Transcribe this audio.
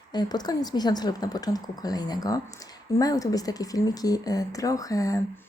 Pod koniec miesiąca lub na początku kolejnego. I mają to być takie filmiki trochę.